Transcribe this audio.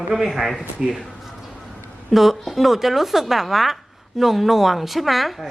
มันก็ไม่หายสักที หนูจะรู้สึกแบบว่าหน่วงหน่วงๆใช่ไหม ใช่